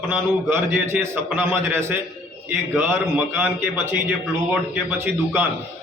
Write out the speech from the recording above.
સપનાનું ઘર જે છે સપનામાં જ રહેશે. એ ઘર, મકાન કે પછી જે પ્લોટ કે પછી દુકાન.